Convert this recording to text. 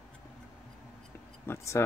Let's